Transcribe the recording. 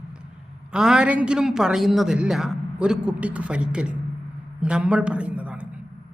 ആരെങ്കിലും പറയുന്നതല്ല ഒരു കുട്ടിക്ക് ഫലിക്കൽ, നമ്മൾ പറയുന്നതാണ്.